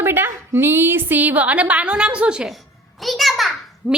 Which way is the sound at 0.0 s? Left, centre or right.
Right.